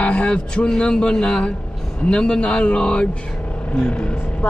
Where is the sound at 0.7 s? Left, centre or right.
Left.